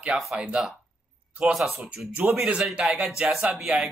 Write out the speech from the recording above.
क्या फायदा? थोड़ा सा सोचो, जो भी रिजल्ट आएगा जैसा भी आएगा।